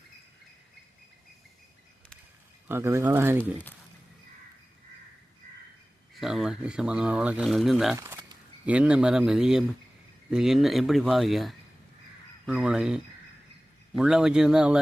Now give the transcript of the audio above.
பார்க்கறதுக்கு அழகாக இருக்குது. இன்ஷா அல்லாஹ் இது சம்மந்தமான வழக்கங்கள் இருந்தால் என்ன மரம் இது, இது என்ன எப்படி பாவிக்க? முள் மிளகு முள்ளை வச்சுருந்தா.